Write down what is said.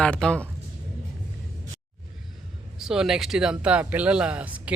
ఆడతాం. So next ఇదంతా పిల్లల.